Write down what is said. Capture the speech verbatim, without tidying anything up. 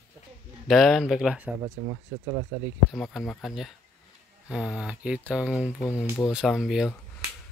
Dan baiklah sahabat semua, setelah tadi kita makan-makan ya, nah, kita ngumpul-ngumpul sambil.